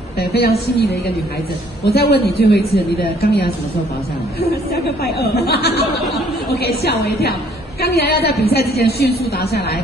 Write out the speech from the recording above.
对，非常细腻的一个女孩子。我再问你最后一次，你的钢牙什么时候拔下来？下个拜二。 OK，吓我一跳。钢牙要在比赛之前迅速拔下来。